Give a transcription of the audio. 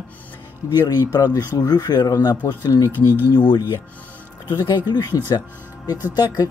верой и правдой служившая равноапостольной княгине Ольге. Кто такая ключница? Это та,